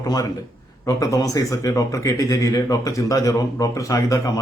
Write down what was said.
ഡോക്ടർമാരുണ്ട്. Doctor Thomas Isaac, doctor KT Jaleel, doctor Chintha Jerome, doctor Shahida Kamal.